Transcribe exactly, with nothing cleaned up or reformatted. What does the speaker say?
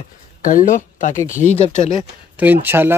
कर लो, ताकि घी जब चले तो इंशाल्लाह।